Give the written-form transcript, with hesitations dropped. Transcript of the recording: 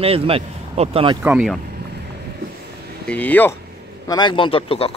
Nézd meg, ott a nagy kamion. Jó, na megbontottuk a